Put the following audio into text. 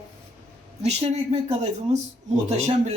Vişneli ekmek kadayıfımız muhteşem bir